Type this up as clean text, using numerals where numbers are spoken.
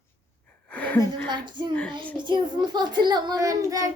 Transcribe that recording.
Dedim bak şimdi. Üçüncü sınıf hatırlamadım.